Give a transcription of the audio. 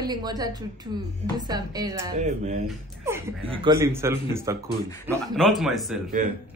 Water to do some errands. Hey man. He call himself Mr. Cool. No, not myself. Yeah.